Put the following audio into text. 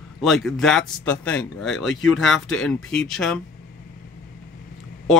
Like, that's the thing, right? Like, you would have to impeach him. Or